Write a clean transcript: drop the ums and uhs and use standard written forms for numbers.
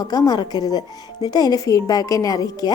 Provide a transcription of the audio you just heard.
നോക്കാൻ മറക്കരുത്. എന്നിട്ട് അതിന്റെ ഫീഡ്ബാക്ക് എന്നെ അറിയിക്കുക.